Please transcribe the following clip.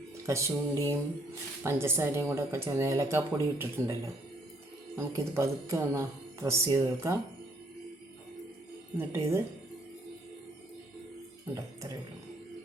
കശുവണ്ടിയും പഞ്ചസാരയും കൂടെ ഒക്കെ ചേർന്ന് ഏലക്കാപ്പൊടി ഇട്ടിട്ടുണ്ടല്ലോ. നമുക്കിത് പതുക്കെ ഒന്ന് പ്രസ് ചെയ്ത് കൊടുക്കാം. എന്നിട്ട് ഇത് ഉണ്ടോ, ഇത്രയേ ഉള്ളൂ.